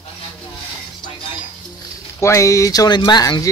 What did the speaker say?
Quay cho lên mạng chứ.